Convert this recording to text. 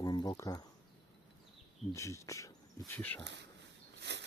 Głęboka dzicz i cisza.